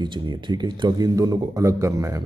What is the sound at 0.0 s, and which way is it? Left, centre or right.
A man's voice, centre.